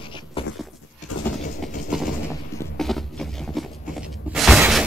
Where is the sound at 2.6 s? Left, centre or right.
Centre.